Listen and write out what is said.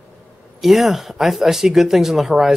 Yeah, I see good things on the horizon.